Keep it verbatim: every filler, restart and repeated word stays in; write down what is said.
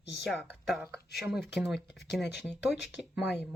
Як так, що ми в кіно, в кінечній точці маємо